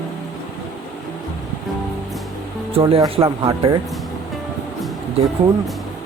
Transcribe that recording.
চলে আসলাম হাটে। দেখুন।